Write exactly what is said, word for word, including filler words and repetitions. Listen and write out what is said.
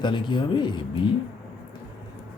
তাহলে কী হবে? A B.